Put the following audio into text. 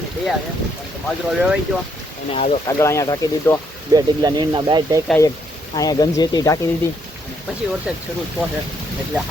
દયા છે, કારણ કે બાજરો લેવાઈ ગયો અને આ જો કાગળ અહીંયા ઢાંકી દીધો, બે ઢીગલા નીણના બે ઢાંક્યા, એક અહીંયા ગંજી હતી ઢાંકી દીધી અને પછી વરસાદ શરૂ થયો છે એટલે.